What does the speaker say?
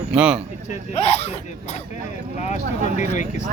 ఇచ్చేది చెప్పు, ఇచ్చేది చెప్పు అంటే లాస్ట్ 2.20కి ఇస్తాను.